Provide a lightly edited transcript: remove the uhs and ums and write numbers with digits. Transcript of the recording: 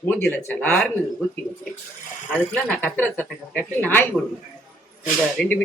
மூஞ்சில சலார்னு ஊற்றி வச்சேன். அதுக்குள்ள நான் கத்துற சத்தம் கேட்டு நாய் ஒன்று இந்த 2.